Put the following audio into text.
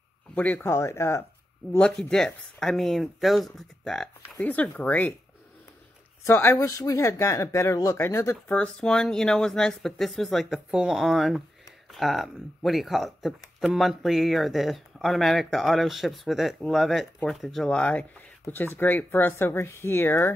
What do you call it? Lucky dips. I mean, those, look at that. These are great. So I wish we had gotten a better look. I know the first one, you know, was nice, but this was like the full-on, what do you call it? The monthly or the automatic, the auto ships with it. Love it. 4th of July, which is great for us over here.